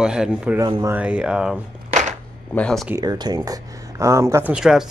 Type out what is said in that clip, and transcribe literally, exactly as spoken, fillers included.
Go ahead and put it on my um, my Husky air tank. Um, got some straps.